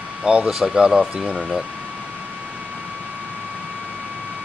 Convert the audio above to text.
All this I got off the internet.